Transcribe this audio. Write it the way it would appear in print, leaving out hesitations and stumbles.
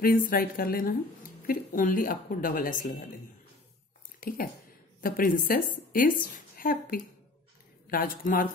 Prince right कर लेना है, फिर ओनली आपको डबल एस लगा देना है, ठीक है। The princess is happy, Rajkumar.